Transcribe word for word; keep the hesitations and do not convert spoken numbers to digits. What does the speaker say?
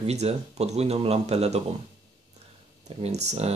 Widzę podwójną lampę LEDową. Tak więc.